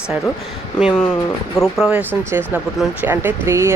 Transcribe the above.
మేము గృహప్రవేశం చేసినప్పటి నుంచి అంటే 3.